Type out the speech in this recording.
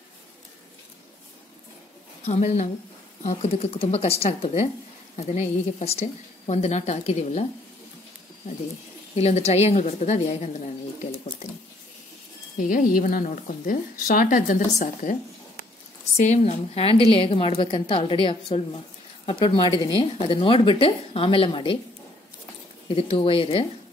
ಆಮೇಲೆ ನಾವು ಹಾಕೋದಕ್ಕೆ ತುಂಬ ಕಷ್ಟ ಆಗ್ತದೆ. ಅದನ್ನೇ ಹೀಗೆ ಫಸ್ಟೇ ಒಂದು ನಾಟ್ ಹಾಕಿದ್ದೀವಲ್ಲ, ಅದೇ ಇಲ್ಲೊಂದು ಟ್ರೈಯಾಂಗಲ್ ಬರ್ತದೆ, ಅದು ಹೇಗಂದ್ರೆ ನಾನು ಈಗ ಕೇಳಿಕೊಡ್ತೀನಿ. ಈಗ ಈವನ ನೋಡ್ಕೊಂಡು ಶಾರ್ಟ್ ಆದಂದ್ರೆ ಸಾಕು. ಸೇಮ್ ನಮ್ಮ ಹ್ಯಾಂಡಲ್ ಹೇಗೆ ಮಾಡ್ಬೇಕಂತ ಆಲ್ರೆಡಿ ಅಪ್ಲೋಡ್ ಮಾಡಿದ್ದೀನಿ, ಅದು ನೋಡಿಬಿಟ್ಟು ಆಮೇಲೆ ಮಾಡಿ. ಇದು 2 ವೈರ್.